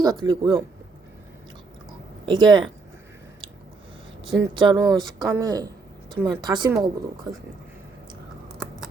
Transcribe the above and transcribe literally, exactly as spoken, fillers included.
가 들리고요. 이게 진짜로 식감이 정말 다시 먹어보도록 하겠습니다.